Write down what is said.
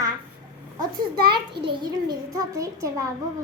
34 ile 21'i toplayıp cevabı.